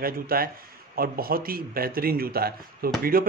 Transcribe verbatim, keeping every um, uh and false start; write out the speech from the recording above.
का जूता है और बहुत ही बेहतरीन जूता है। तो वीडियो पे।